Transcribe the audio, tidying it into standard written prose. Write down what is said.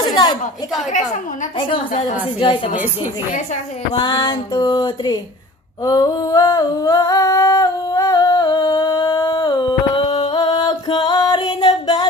Sunod. Ikaw, Si Kresa muna, tapos Ay, ikaw, sunod tapos si Joy, tapos si Joy. Si Kresa kasi. 1, 2, 3. Oh, caught in a bad